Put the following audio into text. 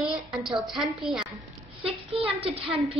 Until 10 p.m. 6 p.m. to 10 p.m.